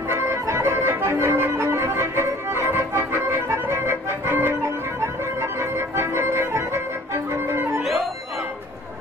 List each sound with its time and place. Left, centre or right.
0.1 s music: right